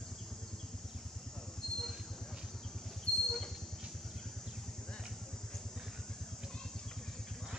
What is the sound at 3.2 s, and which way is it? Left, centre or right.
Vehicle, centre.